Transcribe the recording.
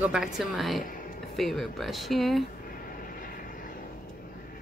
Go back to my favorite brush here.